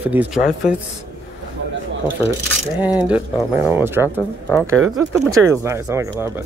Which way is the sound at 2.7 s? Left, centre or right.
Centre.